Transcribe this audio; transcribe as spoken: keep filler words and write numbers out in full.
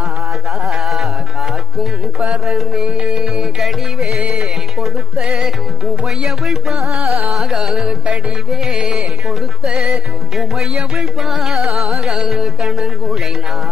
நாதா காக்கும் பரமே. கடிவேல் கொடுத்த உமையவள் பாக கடிவேல் கொடுத்த உமையவள் பாக கணங்குழை.